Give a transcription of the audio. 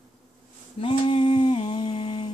Meow.